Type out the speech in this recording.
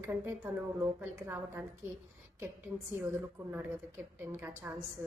ఎందుకంటే తను లోపలికి రావడానికి కెప్టెన్సీ వదులుకున్నాడు కదా, కెప్టెన్గా ఛాన్స్.